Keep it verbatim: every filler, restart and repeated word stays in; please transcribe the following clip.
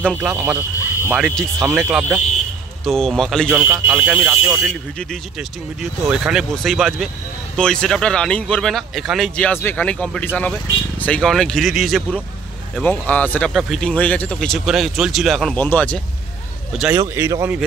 একদম ক্লাব, আমার বাড়ির ঠিক সামনে ক্লাবটা। তো মা কালী জনকা, কালকে আমি রাতে অলরেডি ভিডিও দিয়েছি, টেস্টিং ভিডিও। তো এখানে বসেই বাজবে। তো এই সেট আপটা রানিং করবে না, এখানেই যে আসবে এখানেই কম্পিটিশান হবে, সেই কারণে ঘিরে দিয়েছে পুরো। এবং সেট আপটা ফিটিং হয়ে গেছে, তো কিছুক্ষণ আগে চলছিল, এখন বন্ধ আছে। তো যাই হোক, এইরকমই।